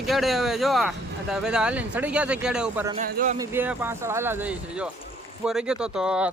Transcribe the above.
કેડે હવે જો આ બધા હાલીને ચડી ગયા છે કેડે ઉપર અને જો અમે બે પાછળ હાલા જઈએ છીએ. જો ઉભો રહી ગયો તો.